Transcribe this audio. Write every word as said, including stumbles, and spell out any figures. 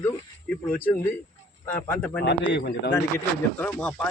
ఇప్పుడు వచ్చింది, ఆ పంట పండింది, దానికి గట్టిగా చెప్తున్నాం మా.